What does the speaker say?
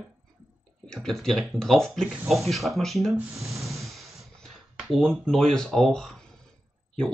Ihr habt jetzt direkt einen Draufblick auf die Schreibmaschine. Und neu ist auch hier